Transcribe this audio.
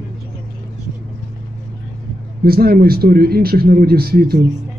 Ми знаємо історію інших народів світу.